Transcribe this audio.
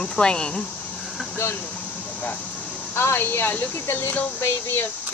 Playing. Don't know. Ah, yeah, look at the little baby of.